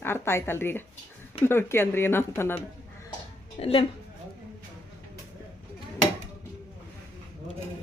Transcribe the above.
ಅರ್ಥ ಆಯ್ತಲ್ರಿ ಈಗ ಲೌಕಿ ಅಂದ್ರೆ ಏನು ಅಂತ ಅನ್ನೋದು. ಅಲ್ಲೇ.